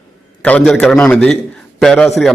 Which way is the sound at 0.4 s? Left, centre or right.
Centre.